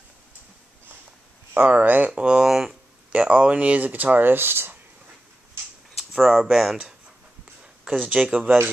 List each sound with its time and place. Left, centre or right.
1.5 s speech: right
2.1 s speech: centre
2.4 s speech: centre
3.1 s speech: right
5.9 s a sound: centre
6.5 s speech: centre
8.1 s speech: right